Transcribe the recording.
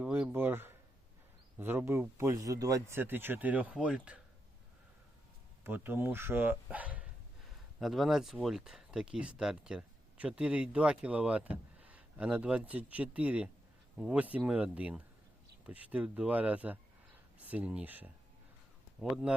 Вибор зробив в пользу 24 вольт, потому що на 12 вольт такий стартер 4,2 кВт, а на 24 8,1. Почти в два рази сильніше. Одна.